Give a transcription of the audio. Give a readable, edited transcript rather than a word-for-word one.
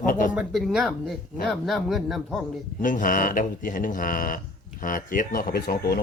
เพราะว่ามันเป็นง่ามเด้ง่ามน้ำเงินน้ำทองเด้ 15เดี๋ยวผมตีให้15 57เนาะครับเป็นสองตัวเนาะ